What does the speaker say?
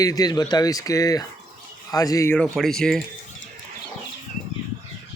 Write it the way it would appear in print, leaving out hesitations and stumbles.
એ રીતે જ બતાવીશ કે આ જે ઈયળો પડી છે.